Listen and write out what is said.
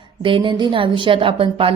दैनंदिन आयुष्यात आपण पालन.